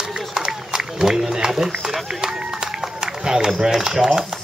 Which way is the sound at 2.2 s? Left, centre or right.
Right.